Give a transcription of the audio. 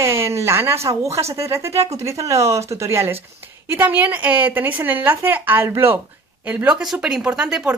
En lanas, agujas, etcétera, etcétera, que utilizo en los tutoriales. Y también tenéis el enlace al blog. El blog es súper importante.